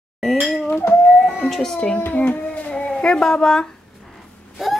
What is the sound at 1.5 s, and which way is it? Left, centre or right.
Speech, centre.